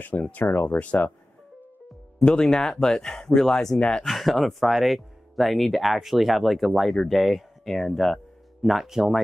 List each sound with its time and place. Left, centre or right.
0.0 s speech: left
2.2 s speech: centre
8.6 s speech: centre